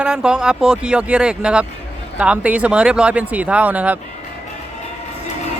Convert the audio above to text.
ด้านของอโปกิโยกิเรกนะครับ ตามตีเสมอเรียบร้อยเป็น 4 เท่านะครับ